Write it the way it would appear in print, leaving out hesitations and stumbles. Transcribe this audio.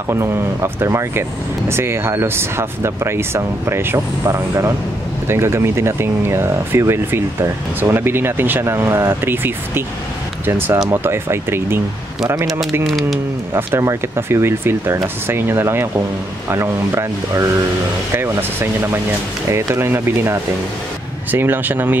Ako nung aftermarket kasi halos half the price ang presyo, parang ganon. Ito yung gagamitin nating fuel filter. So nabili natin siya ng 350 dyan sa MotoFI Trading. Marami naman ding aftermarket na fuel filter. Nasa sa inyo na lang yan kung anong brand or kayo, nasa sa inyo naman yan. Eh, ito lang yung nabili natin. Same lang siya ng